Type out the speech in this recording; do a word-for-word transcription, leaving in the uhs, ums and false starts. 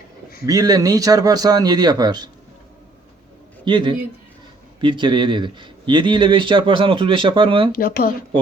bir ile neyi çarparsan yedi yapar? yedi. yedi. bir kere yedi yedi. yedi ile beş çarparsan otuz beş yapar mı? Yapar.